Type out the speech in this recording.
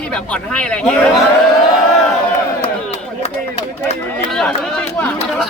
ที่แบบอ่อนให้อะไรอย่างเงี้ย จริงว่ะ